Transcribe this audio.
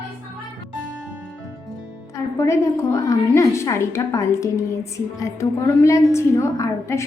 তারপরে দেখো আমি না শাড়িটা পাল্টে নিয়েছি, এত গরম লাগছিল আর ওটা।